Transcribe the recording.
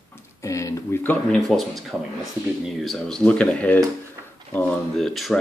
And we've got reinforcements coming. That's the good news. I was looking ahead on the track.